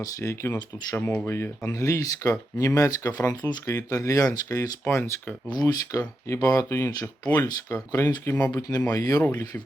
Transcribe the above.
Які у нас тут ще мови є? Англійська, німецька, французька, італіянська, іспанська, вузька і багато інших. Польська. Української, мабуть, немає. Ієрогліфів.